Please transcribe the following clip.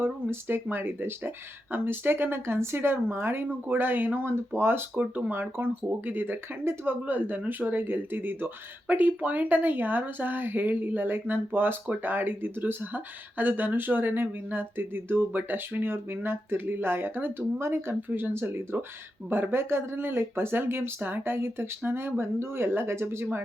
ಅವರು ಮಿಸ್ಟೇಕ್ ಮಾಡಿದ್ದಷ್ಟೇ. ಆ ಮಿಸ್ಟೇಕನ್ನು ಕನ್ಸಿಡರ್ ಮಾಡಿನೂ ಕೂಡ ಏನೋ ಒಂದು ಪಾಸ್ ಕೊಟ್ಟು ಮಾಡ್ಕೊಂಡು ಹೋಗಿದ್ದಿದ್ರೆ ಖಂಡಿತವಾಗ್ಲೂ ಅಲ್ಲಿ ಧನುಷ್ ಅವರೇ ಗೆಲ್ತಿದ್ದಿದ್ದು. ಬಟ್ ಈ ಪಾಯಿಂಟನ್ನು ಯಾರೂ ಸಹ ಹೇಳಲಿಲ್ಲ. ಲೈಕ್ ನಾನು ಪಾಸ್ ಕೊಟ್ಟು ಆಡಿದ್ದಿದ್ರು ಸಹ ಅದು ಧನುಷ್ ಅವರೇ ವಿನ್ ಆಗ್ತಿದ್ದಿದ್ದು, ಬಟ್ ಅಶ್ವಿನಿ ಅವ್ರು ವಿನ್ ಆಗ್ತಿರ್ಲಿಲ್ಲ. ಯಾಕಂದರೆ ತುಂಬಾ ಕನ್ಫ್ಯೂಷನ್ಸಲ್ಲಿದ್ದರು. ಬರಬೇಕಾದ್ರೇ like puzzle game start ಆಗಿದ ತಕ್ಷಣವೇ ಬಂದು ಎಲ್ಲ ಗಜಬಿಜಿ.